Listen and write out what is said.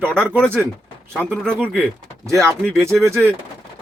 order করেছেন শান্তনু ঠাকুরকে যে আপনি বেছে বেছে